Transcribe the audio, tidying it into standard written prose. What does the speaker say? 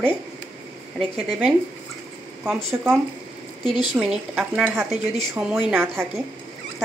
রেখে দেবেন কমসে কম 30 মিনিট। আপনার হাতে যদি সময় না থাকে।